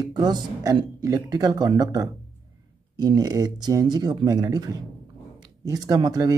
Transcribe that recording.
Across an electrical conductor in a changing of magnetic field. इसका मतलब।